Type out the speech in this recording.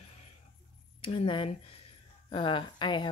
And then I have